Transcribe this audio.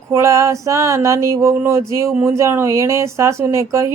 ખોળાશા. નાની વહુનો જીવ મૂંઝાણો. એણે સાસુને કહ્યું.